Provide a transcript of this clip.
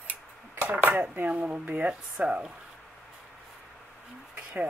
Cut that down a little bit. So, okay.